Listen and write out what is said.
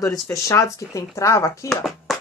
Fechados que tem trava aqui, ó.